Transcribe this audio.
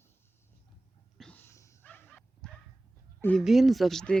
І він завжди.